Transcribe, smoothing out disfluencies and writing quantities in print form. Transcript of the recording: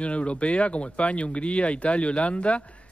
Europea, como España, Hungría, Italia, Holanda.